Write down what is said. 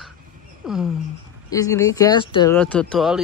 Ini gini guys, dari dodol.